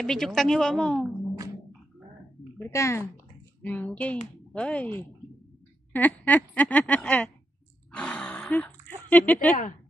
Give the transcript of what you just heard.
Video tangiwa mo. Balik ka. Okay. Hoy.